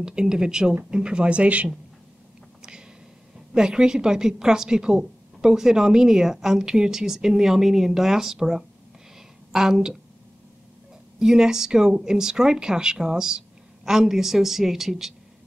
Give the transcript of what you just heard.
Individual improvisation. They're created by craftspeople both in Armenia and communities in the Armenian diaspora. And UNESCO inscribed Khachkars and the associated